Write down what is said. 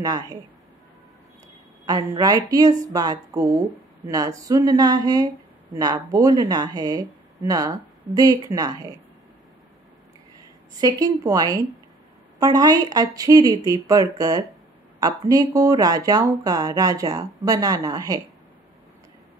है। अनराइटियस बात को न सुनना है, न बोलना है, न देखना है। सेकंड पॉइंट, पढ़ाई अच्छी रीति पढ़कर अपने को राजाओं का राजा बनाना है।